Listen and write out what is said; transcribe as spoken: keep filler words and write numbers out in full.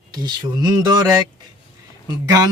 কি সুন্দর এক গান।